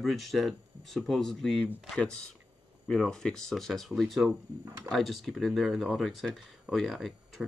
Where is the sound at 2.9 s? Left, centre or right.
Centre.